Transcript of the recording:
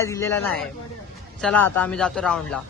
दिलेला नाही. चला, आता आम्ही जातो राऊंडला.